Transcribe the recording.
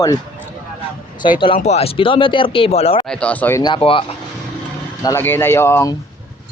So ito lang po, speedometer cable. Alright, ito, so yun nga po. Nalagay na yung